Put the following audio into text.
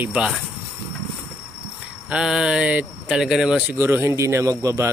Iba. Ay, talaga naman siguro hindi na magbabago.